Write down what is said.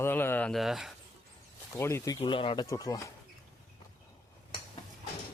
முதல்ல அந்த கோழி தூக்கி உள்ளார அடைச்சி விட்ருவோம்.